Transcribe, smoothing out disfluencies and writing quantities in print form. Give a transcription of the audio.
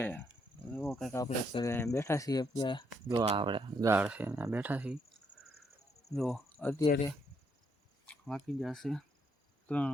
એવો કંઈક આપણે અત્યારે બેઠા છીએ અત્યારે. જો આપણે ગાળ છે ત્યાં બેઠા છીએ. જો અત્યારે વાગી જશે 3.